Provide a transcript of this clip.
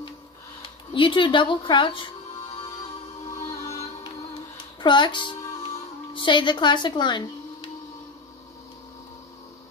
You two double crouch. ProX, say the classic line.